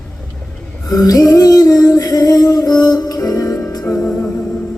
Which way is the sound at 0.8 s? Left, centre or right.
Left.